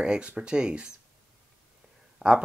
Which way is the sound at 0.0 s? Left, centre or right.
Centre.